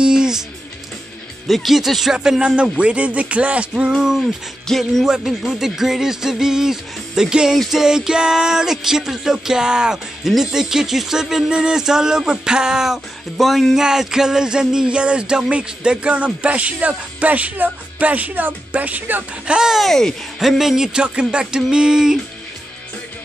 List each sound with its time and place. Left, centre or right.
0.0 s music: centre
1.5 s speech: centre
2.1 s music: centre
4.6 s speech: centre
5.0 s music: centre
7.5 s speech: centre
7.8 s music: centre; by 19.2 s right
19.4 s music: centre
19.8 s speech: centre
20.3 s music: centre